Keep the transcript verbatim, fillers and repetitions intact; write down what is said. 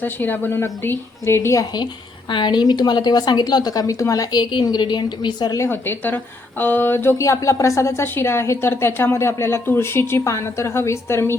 शिरा बनवून अगदी रेडी आहे. आणि मी तुम्हाला तेव्हा सांगितलं होतं का मी तुम्हाला एक इन्ग्रेडियंट विसरले होते, तर जो की आपला प्रसादाचा शिरा आहे, तर त्याच्यामध्ये आपल्याला तुळशीची पानं तर हवीच. तर मी.